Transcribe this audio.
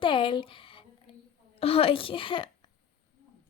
Ой.